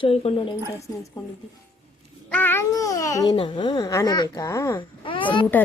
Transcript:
ಚೋಯ್ಕೊಂಡು ನೋಡಿ ಹೆಂಗೆ ಡ್ರೆಸ್ ನೆನ್ಸ್ಕೊಂಡಿದ್ದಿ ನೀನಾ? ಆನೆ ಬೇಕಾ? ಊಟ.